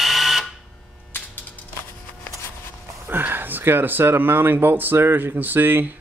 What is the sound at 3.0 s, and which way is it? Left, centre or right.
Speech, right.